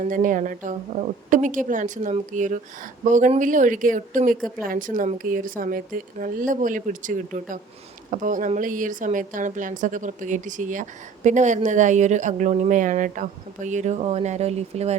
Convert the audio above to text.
തന്നെയാണ് കേട്ടോ. ഒട്ടുമിക്ക പ്ലാന്റ്സും നമുക്ക് ഈ ഒരു ബോഗൺവില്ല ഒഴികെ ഒട്ടുമിക്ക പ്ലാന്റ്സും നമുക്ക് ഈ ഒരു സമയത്ത് നല്ലപോലെ പിടിച്ച് കിട്ടും കേട്ടോ. അപ്പോൾ നമ്മൾ ഈ ഒരു സമയത്താണ് പ്ലാന്റ്സൊക്കെ പ്രൊപ്പഗേറ്റ് ചെയ്യുക. പിന്നെ വരുന്നത് ഈ ഒരു അഗ്ലോണിമയാണ് കേട്ടോ. അപ്പോൾ ഈ ഒരു നാരോ ലീഫിൽ.